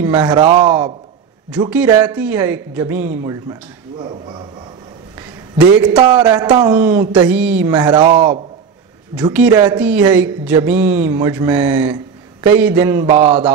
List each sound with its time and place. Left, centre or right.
0.0 s speech: centre
5.9 s speech: centre